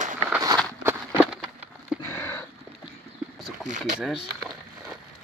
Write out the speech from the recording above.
Como quiseres.